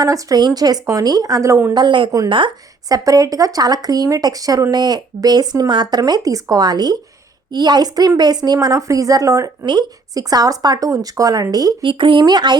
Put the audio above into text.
మనం స్ట్రెయిన్ చేసుకొని అందులో ఉండలు లేకుండా సెపరేట్గా చాలా క్రీమీ టెక్స్చర్ ఉన్న బేస్ని మాత్రమే తీసుకోవాలి. ఈ ఐస్ క్రీమ్ బేస్ని మనం ఫ్రీజర్లోని 6 అవర్స్ పాటు ఉంచుకోవాలండి. ఈ క్రీమీ ఐస్